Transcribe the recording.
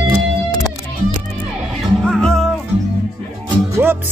Uh-oh! Whoops!